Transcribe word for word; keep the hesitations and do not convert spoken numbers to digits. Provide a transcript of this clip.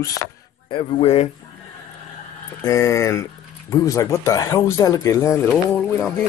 Everywhere. And we was like, what the hell was that? Look, it landed all the way down here.